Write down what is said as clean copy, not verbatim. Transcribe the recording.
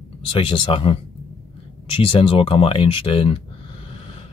Solche Sachen. G-Sensor kann man einstellen.